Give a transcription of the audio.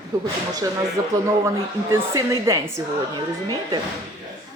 Ми хочемо, ще у нас запланований інтенсивний день сьогодні, розумієте?